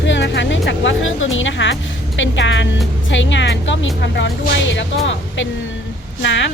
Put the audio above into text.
เครื่องนะคะ เนื่องจากว่าเครื่องตัวนี้นะคะ เป็นการใช้งานก็มีความร้อนด้วย แล้วก็เป็น น้ำ